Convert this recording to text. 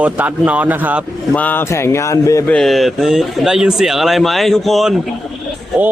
ตัสนอตนะครับ มาแข่งงานเบเบดนี่ได้ยินเสียงอะไรไหมทุกคน โอ้